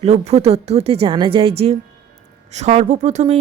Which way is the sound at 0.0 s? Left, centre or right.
Right.